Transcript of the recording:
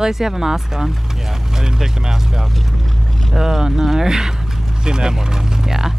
At least you have a mask on. Yeah, I didn't take the mask off this morning. Oh no. Seen that one. Yeah.